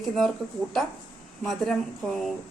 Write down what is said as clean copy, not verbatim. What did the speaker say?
ക്കുന്നവർക്ക് കൂട്ടാം, മധുരം.